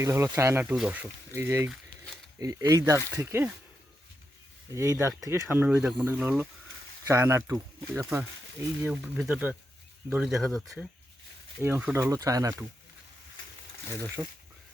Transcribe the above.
এগুলো হলো চায়না 2 দর্শক। এই যে এই দাগ থেকে, এই দাগ থেকে সামনের ওই দাগ, মানে এগুলো হলো চায়না 2। ওই আপনার এই যে ভিতরটা দড়ি দেখা যাচ্ছে, এই অংশটা হলো চায়না 2। এই দর্শক।